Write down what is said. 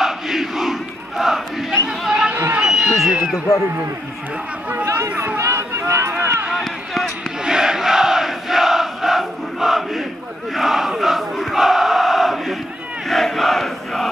Później do baru nie mógł iść, nie?